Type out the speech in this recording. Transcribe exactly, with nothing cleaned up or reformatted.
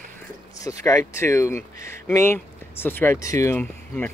Subscribe to me. Subscribe to my